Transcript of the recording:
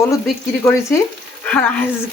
হলুদ বিক্রি করেছি। আর আজ।